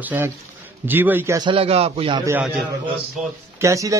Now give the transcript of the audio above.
जी भाई, कैसा लगा आपको यहाँ पे आके? कैसी लगी?